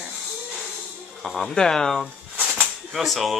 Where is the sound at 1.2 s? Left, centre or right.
Centre.